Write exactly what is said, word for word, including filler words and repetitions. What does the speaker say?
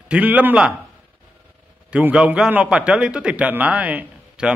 Dilem lah. Diunggah-unggah no, padahal itu tidak naik.